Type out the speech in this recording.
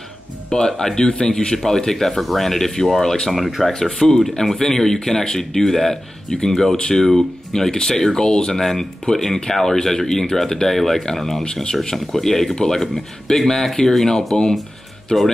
But I do think you should probably take that for granted if you are like someone who tracks their food. And within here, you can actually do that. You can go to, you know, you can set your goals and then put in calories as you're eating throughout the day. Like, I don't know, I'm just gonna search something quick. Yeah, you could put like a Big Mac here, you know, boom, throw it